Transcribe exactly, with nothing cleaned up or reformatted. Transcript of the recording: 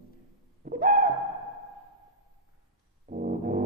(no speech)